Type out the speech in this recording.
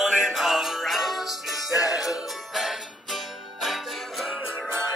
I'll rouse myself and back to her.